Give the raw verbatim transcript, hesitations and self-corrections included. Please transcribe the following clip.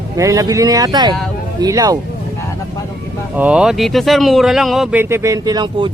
May nabili na yata eh. Ilaw. Nakahanap pa ng iba. Oo, dito sir, mura lang oh. twenty twenty lang po.